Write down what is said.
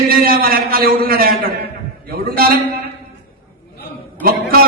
లేదా వాళ్ళ వెనకాల ఎవడున్నాడే అంటాడు. ఎవడుండాలి? ఒక్క.